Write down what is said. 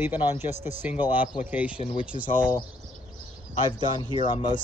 Even on just a single application, which is all I've done here on most